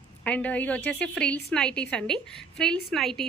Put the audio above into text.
And ఇది వచ్చేసి frills nighties అండి. Frills nighties.